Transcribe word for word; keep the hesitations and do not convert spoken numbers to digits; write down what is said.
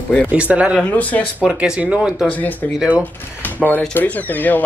Poder instalar las luces, porque si no, entonces este video va a valer chorizo. Este video va